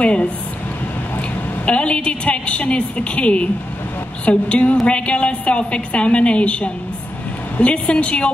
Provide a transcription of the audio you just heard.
Is. Early detection is the key, so do regular self-examinations. Listen to your